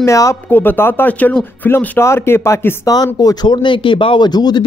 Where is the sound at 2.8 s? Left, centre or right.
Left.